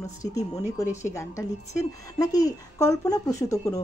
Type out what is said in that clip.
স্মৃতি মনে করে সে গানটা লিখছেন, নাকি কল্পনা প্রসূত কোনো?